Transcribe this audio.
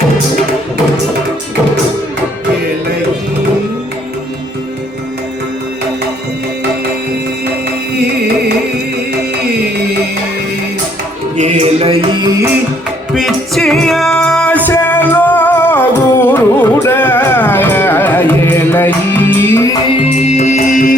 ఏలయి పిచ్చి ఆశలో గురుడా ఏలయి.